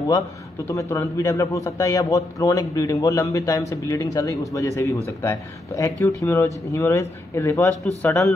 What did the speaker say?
हुआ तो तुम्हें तुरंत भी डेवलप हो सकता है, या बहुत क्रॉनिक ब्लीडिंग, बहुत लंबे टाइम से ब्लीडिंग चल रही उस वजह से भी हो सकता है। तो acute haemorrhage it refers to sudden।